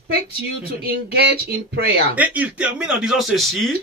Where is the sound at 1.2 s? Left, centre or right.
Right.